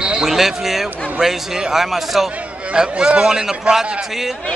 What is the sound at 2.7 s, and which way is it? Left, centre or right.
Speech, right.